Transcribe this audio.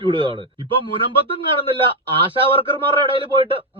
വിടുകയാണ്. ഇപ്പൊ മുനമ്പത്തും കാണുന്നില്ല, ആശാ വർക്കർമാരുടെ ഇടയിൽ പോയിട്ട്.